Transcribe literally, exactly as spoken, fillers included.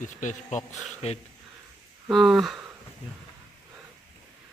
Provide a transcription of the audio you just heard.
This place, Fox Head. Ah. Yeah.